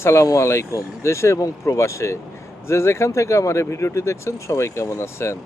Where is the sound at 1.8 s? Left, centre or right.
Left.